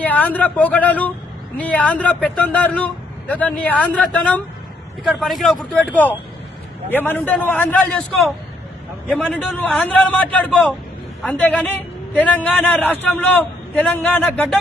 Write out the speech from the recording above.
నీ ఆంధ్ర పోకడలు, నీ ఆంధ్ర పెత్తందారులు లేదా నీ ఆంధ్రతనం ఇక్కడ పనికిరావు, గుర్తుపెట్టుకో. ఏమనుంటే నువ్వు ఆంధ్రాలు చేసుకో, ఏమనుంటే నువ్వు ఆంధ్రాలు మాట్లాడుకో, అంతేగాని తెలంగాణ రాష్ట్రంలో తెలంగాణ గడ్డ.